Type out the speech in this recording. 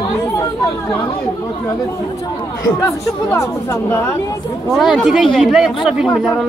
Yaxşı pul almısan da. Onlar əntiqə yeyiblər, qusa bilmirlər.